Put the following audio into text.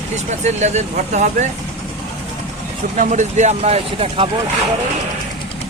ইলিশ মাছের লেজের ভর্তা হবে, শুকনা মরিচ দিয়ে আমরা সেটা খাবো একটু পরে।